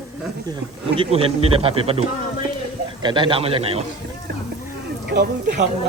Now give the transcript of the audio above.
เมื่อกี้กูเห็นมีแต่ผัดเผ็ดปลาดุก ไก่ใต้น้ำมาจากไหนวะ เขาเพิ่งทำมา